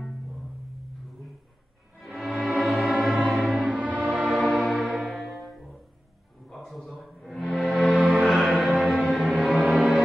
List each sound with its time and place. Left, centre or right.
2.0 s music: centre
3.5 s music: centre
4.4 s music: centre